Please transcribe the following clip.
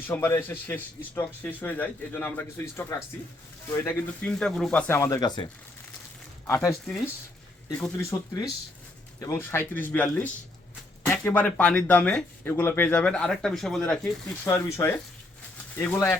ডিসেম্বরে এসে শেষ স্টক শেষ হয়ে যায়, এই জন্য আমরা কিছু স্টক রাখছি। তো এটা কিন্তু তিনটা গ্রুপ আছে আমাদের কাছে, 28-30, 31-36 এবং 37-42। একেবারে পানির দামে এগুলো পেয়ে যাবেন। আরেকটা বিষয় বলে রাখি টিকসয়ের বিষয়ে, এগুলা।